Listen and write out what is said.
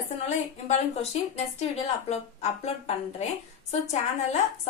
Important question next வீடியோல upload பண்றேன். So சேனலை